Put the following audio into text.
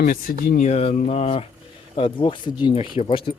Сидіння на двох сидіннях є, бачите,